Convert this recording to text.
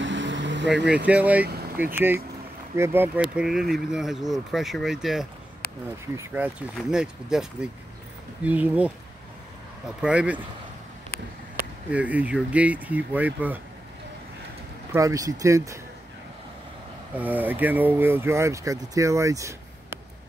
Right rear taillight, good shape. Rear bumper, I put it in, even though it has a little pressure right there. A few scratches and nicks, but definitely usable. Private. Here is your gate, heat wiper, privacy tint. Again, all-wheel drive. It's got the taillights.